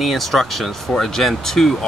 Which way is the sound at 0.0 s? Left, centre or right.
Centre.